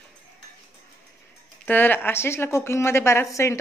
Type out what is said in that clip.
तर आशिषला कुकिंगमध्ये बराचसा इंटरेस्ट.